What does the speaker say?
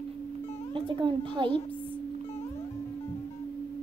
I have to go in pipes.